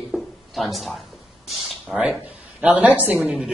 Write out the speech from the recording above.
times time. All right? Now the next thing we need to do